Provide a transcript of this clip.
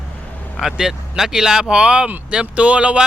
เตรียมนักกีฬาพร้อม เตรียมตัวระวัง